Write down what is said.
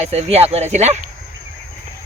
এসে বিয়া করেছিলে।